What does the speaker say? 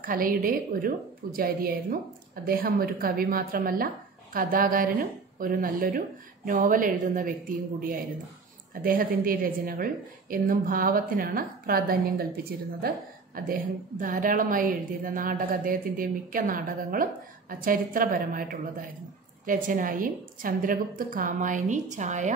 കലയുടെ ഒരു പൂജാരിയായിരുന്നു. അദ്ദേഹം ഒരു കവി മാത്രമല്ല, കഥാകാരനും ഒരു നല്ലൊരു നോവൽ എഴുതുന്ന വ്യക്തിയും കൂടിയായിരുന്നു. അദ്ദേഹത്തിന്റെ രചനകൾ എന്നും ഭാവത്തിനാണ് പ്രാധാന്യം കൽപ്പിച്ചിരുന്നത്. അദ്ദേഹം ധാരാളമായി എഴുതിയിരുന്ന നാടകം, അദ്ദേഹത്തിന്റെ മിക്ക നാടകങ്ങളും ചരിത്രപരമായിട്ടുള്ളതായിരുന്നു. രചനായി ചന്ദ്രഗുപ്ത്, കാമായനി, ഛായ.